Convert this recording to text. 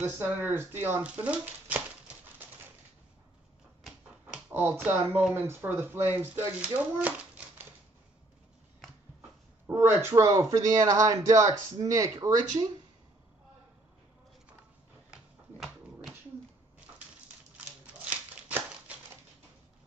The Senators, Dion Phaneuf. All-time moments for the Flames, Dougie Gilmour. Retro for the Anaheim Ducks, Nick Ritchie. Nick Ritchie.